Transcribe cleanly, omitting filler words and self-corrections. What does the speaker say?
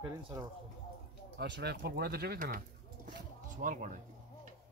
کریم سره وخوري. هر سړی خپل غوړی درجه کنه، سوال غواړي.